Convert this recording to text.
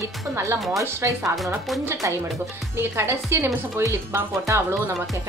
Lip நல்லா moisturise ஆகணும்னா கொஞ்சம் டைம் எடுக்கும். நீங்கள் கடைசி நிமிஷம் போய் லிப் பாம் போட்டால் அவ்வளோ நமக்கு.